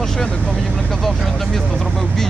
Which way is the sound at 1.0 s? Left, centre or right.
Centre.